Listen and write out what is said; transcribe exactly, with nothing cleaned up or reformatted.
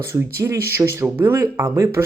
Суетились, щось робили, а ми просто.